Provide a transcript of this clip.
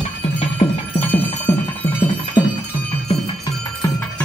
(no speech)